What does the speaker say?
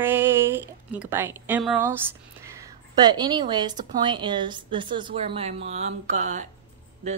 You could buy emeralds. But anyways, the point is, this is where my mom got this.